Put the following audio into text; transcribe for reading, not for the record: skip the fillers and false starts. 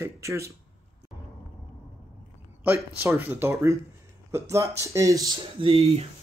Pictures. Right, sorry for the dark room, but that is the